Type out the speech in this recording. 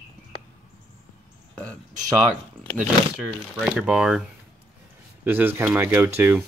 Shock adjuster, breaker bar. This is kind of my go-to.